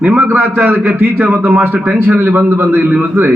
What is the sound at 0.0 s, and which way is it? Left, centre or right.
A man's voice, right.